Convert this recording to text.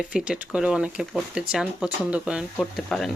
Fitted করে অনেকে পরতে চান, পছন্দ করেন, পরতে পারেন।